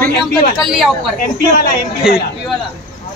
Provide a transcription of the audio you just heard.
हम तो निकल लिया ऊपर। एमपी वाला, एमपी वाला।